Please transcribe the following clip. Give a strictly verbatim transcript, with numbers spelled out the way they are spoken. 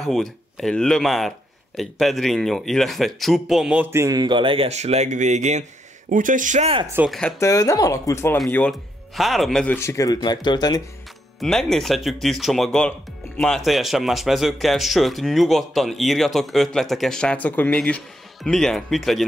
Dahoud, egy Lemar, egy Pedrinho, illetve Choupo-Moting a leges legvégén. Úgyhogy srácok, hát nem alakult valami jól, három mezőt sikerült megtölteni, megnézhetjük tíz csomaggal, már teljesen más mezőkkel, sőt, nyugodtan írjatok ötleteket, srácok, hogy mégis milyen, mik legyenek.